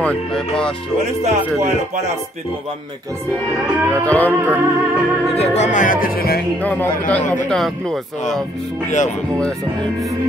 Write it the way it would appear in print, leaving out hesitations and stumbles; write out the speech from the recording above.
Man. I pass you. When you start boil up and spin over and make a see. Yeah, I'm good. You take one man your kitchen, eh? No, I'm put on clothes, so I have soup, yeah, some over some peeps.